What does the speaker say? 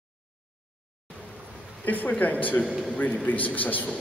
If we're going to really be successful